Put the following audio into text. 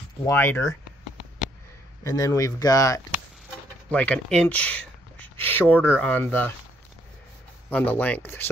wider, and then we've got like an inch shorter on the length.